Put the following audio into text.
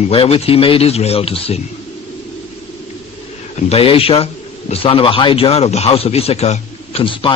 Wherewith he made Israel to sin. And Baasha, the son of Ahijah of the house of Issachar, conspired.